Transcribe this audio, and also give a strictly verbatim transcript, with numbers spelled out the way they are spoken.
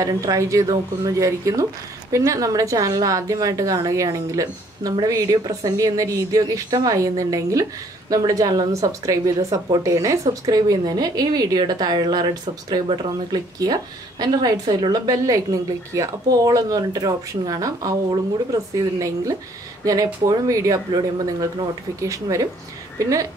Try ചെയ്ത് നോക്കുമെന്ന് വിചാരിക്കുന്നു. പിന്നെ നമ്മുടെ ചാനൽ ആദ്യമായിട്ട് കാണുകയാണെങ്കിൽ, നമ്മുടെ വീഡിയോ പ്രസൻറ്റ് ചെയ്യുന്ന രീതിയൊക്കെ ഇഷ്ടമായി എന്നുണ്ടെങ്കിൽ നമ്മുടെ ചാനലൊന്ന് സബ്സ്ക്രൈബ് ചെയ്ത് സപ്പോർട്ട് ചെയ്യണേ. സബ്സ്ക്രൈബ് ചെയ്യുന്നതിന് ഈ വീഡിയോയുടെ താഴെയുള്ള red subscribe button ഒന്ന് ക്ലിക്ക് ചെയ്യുക. അതിന്റെ റൈറ്റ് സൈഡിലുള്ള ബെൽ ഐക്കണും ക്ലിക്ക് ചെയ്യുക. അപ്പോൾ ഓൾ എന്ന് പറഞ്ഞിട്ടൊരു ഓപ്ഷൻ കാണാം. ആ ഓളും കൂടി പ്രസ് ചെയ്തിട്ടുണ്ടെങ്കിൽ ഞാൻ എപ്പോഴും വീഡിയോ അപ്ലോഡ് ചെയ്യുമ്പോൾ നിങ്ങൾക്ക് നോട്ടിഫിക്കേഷൻ വരും. പിന്നെ